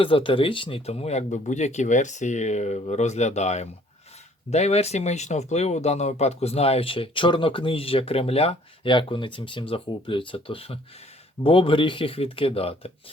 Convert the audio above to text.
Езотеричний, тому якби будь-які версії розглядаємо. Да й версії магічного впливу в даному випадку, знаючи чорнокнижжя Кремля, як вони цим всім захоплюються, то було б гріх їх відкидати.